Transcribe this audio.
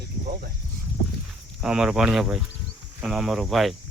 અમારો ભાણિયાભાઈ અને અમારો ભાઈ.